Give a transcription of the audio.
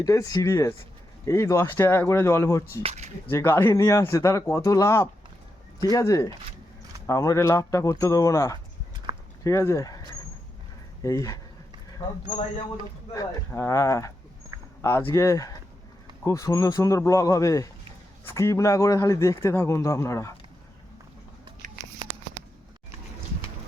এটাই সিরিয়াস। এই 10 টাকা করে জল ভরছি, যে গাড়ি নিয়ে আসছে তার কত লাভ, ঠিক আছে? আমরা এটা লাভটা করতে দেবো না, ঠিক আছে? এই হ্যাঁ, আজকে খুব সুন্দর সুন্দর ব্লগ হবে, স্কিপ না করে খালি দেখতে থাকুন তো আপনারা।